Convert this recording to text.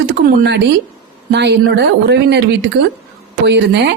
இதுக்கு முன்னாடி நான் என்னோட உறவினர் வீட்டுக்கு போயிருந்தேன்.